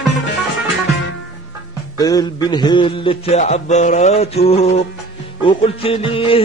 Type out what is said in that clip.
قلبي انهلت عبراته وقلت ليه.